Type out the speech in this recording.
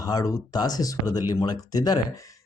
ಹಾಡು ತಾಸೆ ಸ್ವರದಲ್ಲಿ ಮೊಳಗುತ್ತಿದ್ದರೆ.